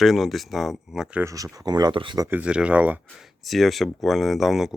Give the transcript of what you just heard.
Шину десь на кришу, щоб акумулятор сюди підзаряджала. Ці я все буквально недавно.